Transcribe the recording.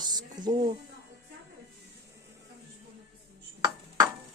Скло.